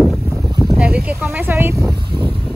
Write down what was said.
David, ¿qué comes, David?